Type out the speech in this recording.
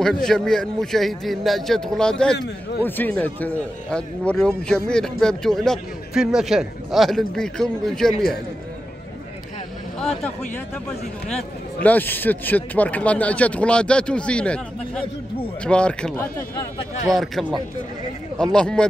جميع المشاهدين نعجات غلاضات وزينات، نوريهم جميع الحباب تاعنا في المكان. أهلا بكم جميعا. هات أخويا هات زيدونات. لا شت شت تبارك الله، نعجات غلاضات وزينات، تبارك الله تبارك الله، اللهم.